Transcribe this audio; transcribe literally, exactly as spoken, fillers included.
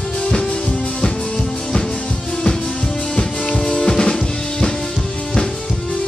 (no speech)